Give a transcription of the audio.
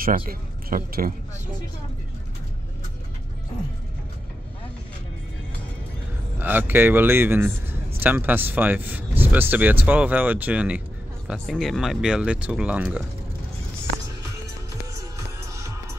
Shrek. Shrek 2. Okay, we're leaving. It's 10 past 5. It's supposed to be a 12-hour journey, but I think it might be a little longer.